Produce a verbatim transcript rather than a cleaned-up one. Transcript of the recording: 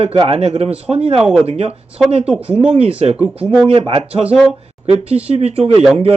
그 안에 그러면 선이 나오거든요. 선에 또 구멍이 있어요. 그 구멍에 맞춰서 그 PCB 쪽에 연결.